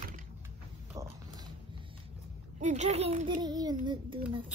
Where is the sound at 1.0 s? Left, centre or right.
Centre.